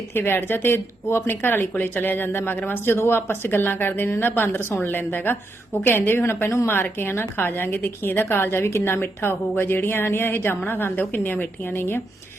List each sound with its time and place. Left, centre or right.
0.1 s a woman's voice: left